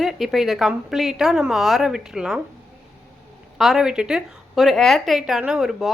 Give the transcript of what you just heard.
இப்போ இதை கம்ப்ளீட்டாக நம்ம ஆற விட்டுடலாம். ஆற விட்டுட்டு ஒரு ஏர் டைட்டான ஒரு